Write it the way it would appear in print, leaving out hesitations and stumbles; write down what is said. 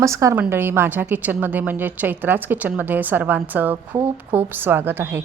नमस्कार मंडळी, माझ्या किचनमध्ये म्हणजे चैत्राच किचनमध्ये सर्वांचं खूप खूप स्वागत आहे.